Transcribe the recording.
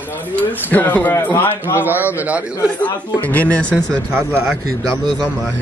Naughty list? No, bro, Was I on the naughty list? Getting in since a toddler, I keep dollars on my head.